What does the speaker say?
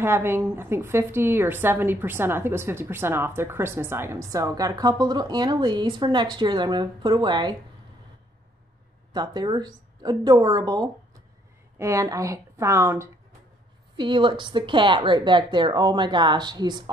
Having, I think, 50 or 70%, I think it was 50% off their Christmas items. So got a couple little Annalees for next year that I'm going to put away. Thought they were adorable. And I found Felix the cat right back there. Oh my gosh, he's